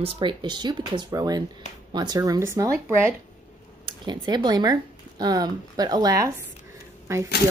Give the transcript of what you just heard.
Spray issue because Rowan wants her room to smell like bread. Can't say I blame her. But alas, I feel